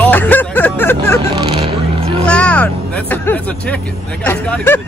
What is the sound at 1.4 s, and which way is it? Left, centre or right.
Vehicle, centre.